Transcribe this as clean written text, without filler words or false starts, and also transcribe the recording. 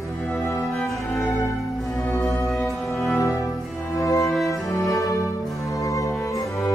(no speech)